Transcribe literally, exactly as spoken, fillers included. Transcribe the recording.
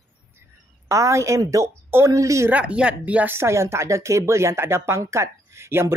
I am the only rakyat biasa yang tak ada kabel, yang tak ada pangkat, yang.